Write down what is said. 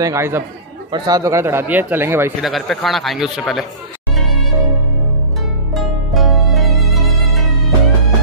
Guys अब प्रसाद वगैरह चढ़ा दिए, चलेंगे भाई सीधा घर पे, खाना खाएंगे उससे पहले।